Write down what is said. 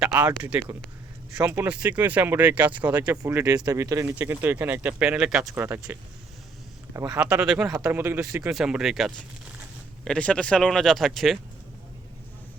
Art দেখুন, সম্পূর্ণ sequence embroidery কাজ করা থাকছে ফুললি ড্রেসটার ভিতরে। নিচে কিন্তু এখানে একটা প্যানেলে কাজ করা থাকছে এবং হাতাটা দেখুন, হাতার মধ্যে কিন্তু সিকোয়েন্স এমব্রয়ডারি কাজ। এটার সাথে স্যালোনা যা থাকছে।